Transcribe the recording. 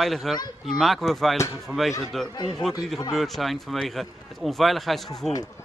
Veiliger, die maken we veiliger vanwege de ongelukken die er gebeurd zijn, vanwege het onveiligheidsgevoel.